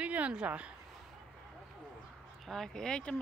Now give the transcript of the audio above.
Brilhando já. Eita.